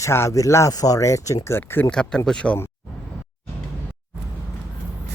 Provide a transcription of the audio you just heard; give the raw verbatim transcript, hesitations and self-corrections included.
ชาวิลล่าฟอเรสต์จึงเกิดขึ้นครับท่านผู้ชม